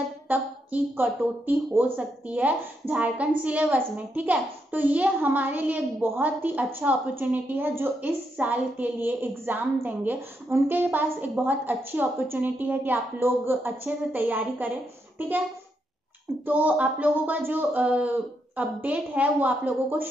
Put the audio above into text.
तक की कटौती हो सकती है झारखंड सिलेबस में, ठीक है। तो ये हमारे लिए एक बहुत ही अच्छा अपॉर्चुनिटी है। जो इस साल के लिए एग्ज़ाम देंगे उनके पास एक बहुत अच्छी अपॉर्चुनिटी है कि आप लोग अच्छे से तैयारी करें, ठीक है। तो आप लोगों का जो अपडेट है वो आप लोगों को।